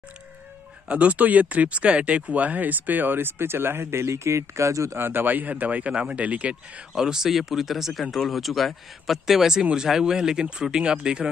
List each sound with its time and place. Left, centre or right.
0.8 s speech: right
4.9 s speech: right
7.0 s speech: centre